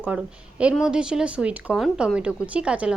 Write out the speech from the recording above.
এর মধ্যে ছিল sweet corn, tomato কুচি, কাঁচা।